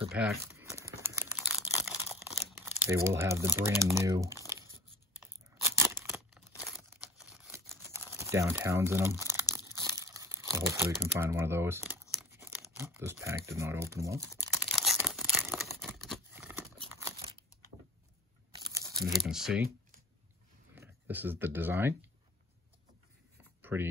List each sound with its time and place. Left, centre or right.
0.1 s crumpling: centre
2.6 s speech: centre
5.2 s a sound: centre
5.8 s tearing: centre
10.9 s speech: centre
14.4 s tearing: centre
18.5 s crumpling: centre
20.7 s speech: centre
23.6 s a sound: centre